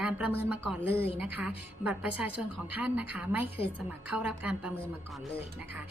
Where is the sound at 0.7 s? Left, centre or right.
Centre.